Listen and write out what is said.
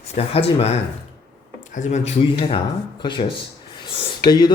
자, 하지만 주의해라. Cautious. 자, you